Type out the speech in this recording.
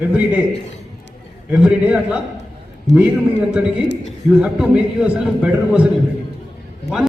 Every day, every day అట్లా మీరు మీ అంతటికి you have to make yourself better person every day. One.